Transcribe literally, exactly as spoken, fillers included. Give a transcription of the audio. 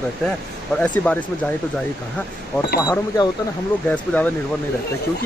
रहते हैं और ऐसी बारिश में जाए तो जाए कहाँ। और पहाड़ों में क्या होता है ना, हम लोग गैस पर ज़्यादा निर्भर नहीं रहते, क्योंकि।